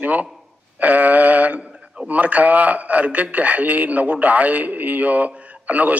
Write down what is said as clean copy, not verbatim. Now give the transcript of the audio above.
Markaa argagaxii nagu dhacay iyo annagoo.